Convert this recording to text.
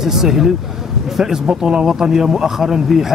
الساهلي الفائز بطولة وطنية مؤخرا.